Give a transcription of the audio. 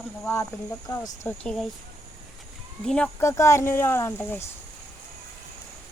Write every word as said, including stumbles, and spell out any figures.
വാതിലിന്റെ ഒക്കെ അവസ്ഥ നോക്കിയ ഗൈസ്. ഇതിനൊക്കെ കാരണം ഒരാളാണ് ഗൈസ്.